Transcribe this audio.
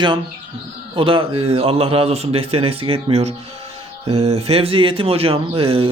Hocam, o da Allah razı olsun, desteğini eksik etmiyor. Fevzi Yetim Hocam,